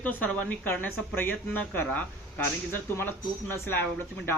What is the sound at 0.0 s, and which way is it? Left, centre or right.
Speech, left.